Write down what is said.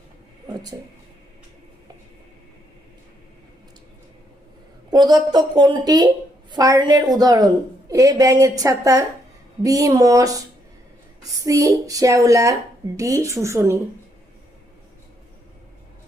আচ্ছা, প্রদত্ত কোনটি ফার্নের উদাহরণ? এ ব্যাঙের ছাতা, বি মস, সি শ্যাওলা, ডি শুষনি।